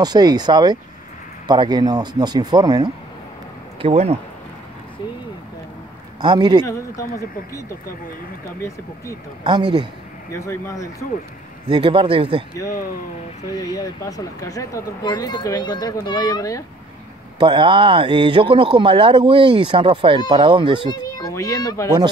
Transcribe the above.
Y sabe, para que nos informe, ¿no? Qué bueno. Sí, está. Ah, mire. Sí, nosotros estamos hace poquito acá, porque yo me cambié hace poquito. Ah, mire. Yo soy más del sur. ¿De qué parte es usted? Yo soy de allá de Paso Las Carretas, otro pueblito que va a encontrar cuando vaya para allá. Yo conozco Malargüe y San Rafael. ¿Para dónde es usted? Como yendo para Buenos